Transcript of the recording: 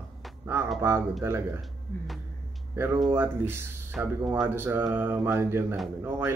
Nakakapagod talaga. Pero at least, sabi ko nga doon sa manager namin, okay.